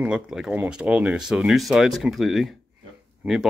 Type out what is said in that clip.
Looked like almost all new. So new sides completely. Yep. New